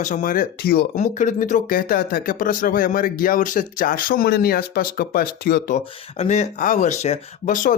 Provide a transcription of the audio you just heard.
અમારે થયો. અમુક ખેડૂત મિત્રો કહેતા હતા કે પરસરાભાઈ, અમારે ગયા વર્ષે 400 મણની આસપાસ કપાસ થયો હતો અને આ વર્ષે 200.